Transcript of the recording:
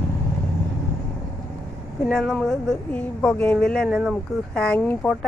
പിന്നെ നമ്മൾ ഇത് ഈ ബൊഗൈൻവില്ല തന്നെ നമുക്ക് ഹാങ്ങിങ് പോട്ട്.